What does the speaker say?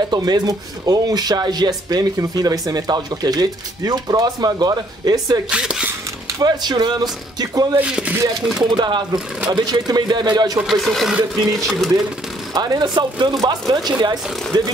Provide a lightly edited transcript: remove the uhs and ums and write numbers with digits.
Metal mesmo, ou um Charge SPM, que no fim ainda vai ser metal de qualquer jeito. E o próximo agora, esse aqui, First Uranus, que quando ele vier com o combo da Hasbro, a gente vai ter uma ideia melhor de qual que vai ser o combo definitivo dele. A Arena saltando bastante, aliás, devido